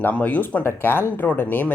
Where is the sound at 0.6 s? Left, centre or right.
Left.